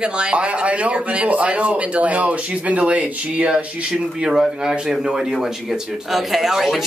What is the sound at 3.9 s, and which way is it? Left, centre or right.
Speech, centre.